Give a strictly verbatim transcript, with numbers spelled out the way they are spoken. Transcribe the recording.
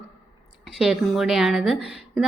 ഷേക്കും കൂടിയാണിത്. ഇത്.